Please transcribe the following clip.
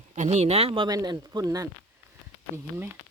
อันนี้นะบ่แม่นอันพุ่นนั่น นี่เห็นไหม